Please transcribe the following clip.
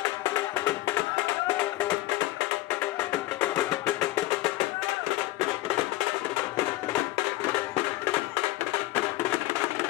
(no speech)